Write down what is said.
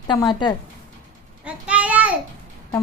टमाटर।